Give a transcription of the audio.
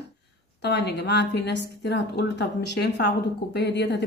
طبعا يا جماعة في ناس كتير هتقول طب مش هينفع اخد الكوباية ديت.